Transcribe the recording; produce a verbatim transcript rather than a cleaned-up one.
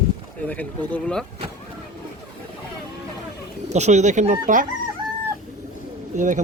এই দেখেন কবুতরগুলো। দর্শক, এই দেখেন নটটা, এই দেখেন।